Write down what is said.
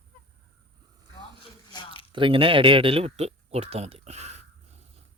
ഇത്ര ഇങ്ങനെ ഇടയിടയിൽ വിട്ട് കൊടുത്താൽ മതി.